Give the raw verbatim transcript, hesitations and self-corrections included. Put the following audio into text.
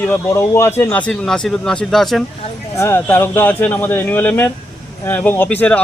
বড়বাবু আছেন, নাসির নাসির নাসিরদা আছেন, হ্যাঁ, তারকদা আছেন আমাদের এনইউএলএমের এবং অফিসের।